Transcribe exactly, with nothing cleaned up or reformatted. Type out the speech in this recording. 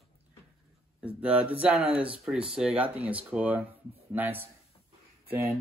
The design on this is pretty sick. I think it's cool. Nice, thin.